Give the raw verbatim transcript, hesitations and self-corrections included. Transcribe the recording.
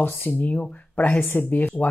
O sininho para receber o